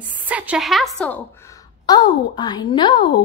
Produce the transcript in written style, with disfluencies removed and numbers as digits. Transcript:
Such a hassle. Oh, I know.